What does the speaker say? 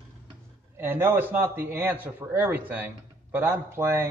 And no, it's not the answer for everything, but I'm playing.